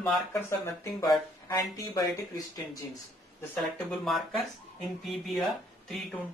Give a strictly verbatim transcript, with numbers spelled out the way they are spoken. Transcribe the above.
Markers are nothing but antibiotic resistant genes. The selectable markers in P B R three twenty.